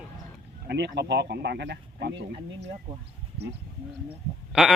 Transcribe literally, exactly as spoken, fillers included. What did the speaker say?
อันนี้พอๆของบางเขานะความสูง อันนี้เนื้อกว่า อืม เนื้อเนื้อกว่า อ่ะ